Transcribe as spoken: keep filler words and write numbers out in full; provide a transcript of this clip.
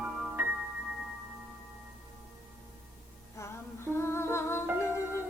밤하늘.